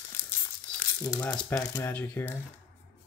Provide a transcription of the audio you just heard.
Little last pack magic here.